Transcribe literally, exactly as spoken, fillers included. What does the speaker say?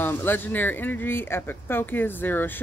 Um, Legendary Energy, Epic Focus, Zero Sugar.